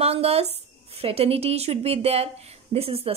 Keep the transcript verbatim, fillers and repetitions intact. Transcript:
Among us, fraternity should be there. This is the